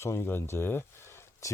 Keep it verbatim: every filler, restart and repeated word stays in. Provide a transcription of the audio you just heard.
송이가 이제.